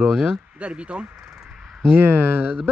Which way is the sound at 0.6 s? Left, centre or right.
Right.